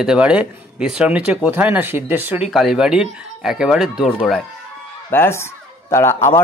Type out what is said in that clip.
যেতে পারে। বিশ্রাম নিচ্ছে কোথায় না সিদ্ধেশ্বরী কালীবাড়ির একেবারে দোরগোড়ায়। ব্যাস, তারা আবার।